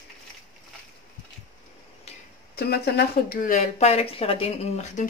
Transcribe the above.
ثم تناخذ البايركس اللي غادي نخدم.